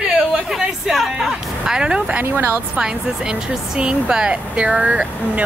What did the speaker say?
What can I say? I don't know if anyone else finds this interesting, but there are no